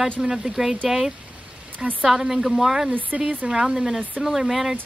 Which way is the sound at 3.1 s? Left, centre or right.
Right.